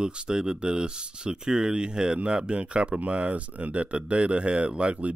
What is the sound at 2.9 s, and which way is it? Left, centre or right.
Speech, right.